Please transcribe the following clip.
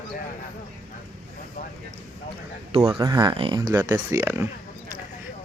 ตัวก็หาย เหลือแต่เศียร